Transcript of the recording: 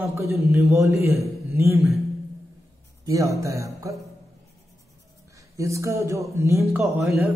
आपका जो निबौली है, नीम है, ये आता है आपका, इसका जो नीम का ऑयल है।